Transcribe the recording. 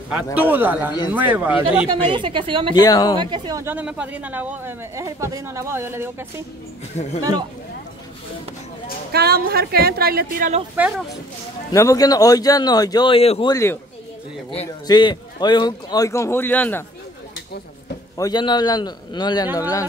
A toda la nueva. ¿Qué es lo que me dice? Que si yo me caso con él, que si don Johnny me padrina la boda, es el padrino de la boda. Yo le digo que sí. Pero cada mujer que entra y le tira a los perros. No, porque no, hoy ya no, yo hoy es Julio. Sí, hoy con Julio anda. Hoy ya no hablando, no le ando hablando.